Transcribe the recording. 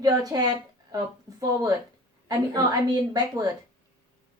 Your chair forward. I mean, oh, I mean backward.